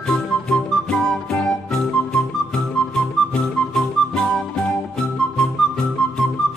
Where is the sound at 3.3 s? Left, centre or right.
Centre.